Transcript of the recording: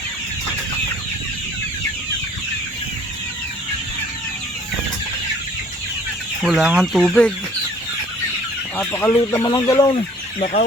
Wala nga tubig. Napakaliit naman ang galon. Naka